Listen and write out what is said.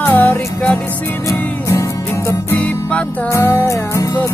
Rika di sini di tepi pantai yang.